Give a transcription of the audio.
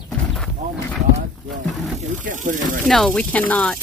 Oh my God, bro. Okay, we can't put it in right No, we cannot.